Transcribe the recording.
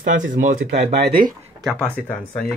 Is multiplied by the capacitance, and you